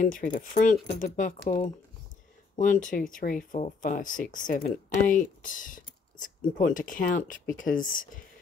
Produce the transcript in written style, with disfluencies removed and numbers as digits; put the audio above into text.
Through the front of the buckle, 1, 2, 3, 4, 5, 6, 7, 8. It's important to count because